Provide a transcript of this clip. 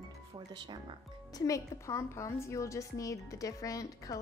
For the shamrock. To make the pom-poms, you'll just need the different colors.